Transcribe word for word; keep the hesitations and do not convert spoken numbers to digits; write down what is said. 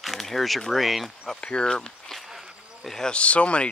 And here's your green up here. It has so many